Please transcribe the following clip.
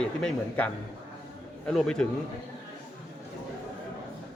ที่ไม่เหมือนกัน และรวมไปถึง